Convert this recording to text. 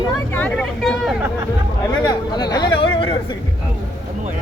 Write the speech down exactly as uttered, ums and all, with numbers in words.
അല്ലല്ല, അല്ലല്ല, ഒരു ഒരു സെക്കൻഡ്.